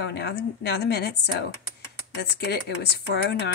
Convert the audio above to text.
Now the minute, so let's get it. It was 4:09.